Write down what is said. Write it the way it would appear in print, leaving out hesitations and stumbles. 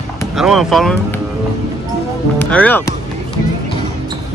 I don't want to follow him. Hurry up.